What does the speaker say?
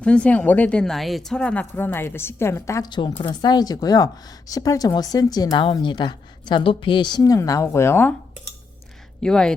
군생 오래된 아이, 철화나 그런 아이들 식재하면 딱 좋은 그런 사이즈고요. 18.5cm 나옵니다. 자, 높이 16 나오고요. 이 아이.